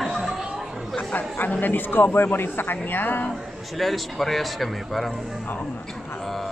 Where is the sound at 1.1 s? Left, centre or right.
Left.